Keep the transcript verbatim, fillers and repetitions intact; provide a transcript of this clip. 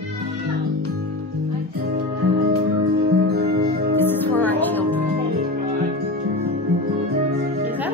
This is for our children. Is that